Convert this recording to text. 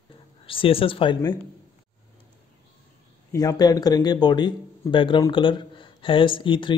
CSS file में यहाँ पे ऐड करेंगे body background colour #E3।